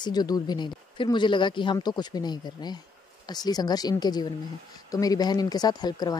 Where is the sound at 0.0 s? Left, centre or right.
Centre.